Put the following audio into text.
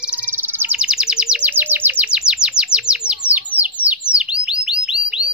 (no speech)